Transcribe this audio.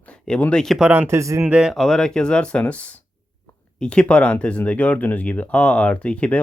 Bunda iki parantezinde alarak yazarsanız iki parantezinde gördüğünüz gibi A artı 2B.